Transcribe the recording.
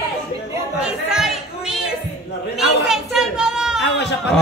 Y soy Miss El Salvador.